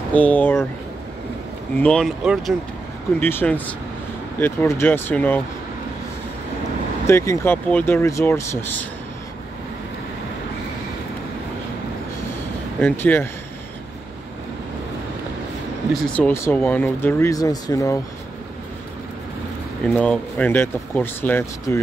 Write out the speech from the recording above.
Or non-urgent conditions that were just, you know, taking up all the resources. And yeah, this is also one of the reasons, you know, and that of course led to, you